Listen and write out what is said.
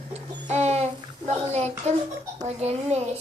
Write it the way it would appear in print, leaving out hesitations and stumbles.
Bağlattım. Ödenmiş.